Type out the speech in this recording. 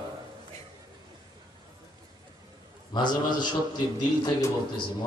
মাঝে মাঝে সত্যি দিল থেকে বলতেছি।